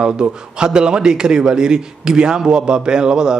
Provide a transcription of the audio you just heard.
Ronaldo. Hadda lama dhigi karayo baa layidhi, gebi ahaanba waa baaba'een labada.